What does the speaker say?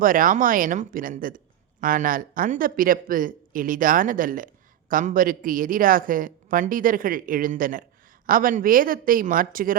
கம்பராமாயணம் பிறந்தது. ஆனால் அந்த பிறப்பு எளிதானதல்ல. கம்பருக்கு எதிராக பண்டிதர்கள் எழுந்தனர். அவன் வேதத்தை மாற்றுகிறான்.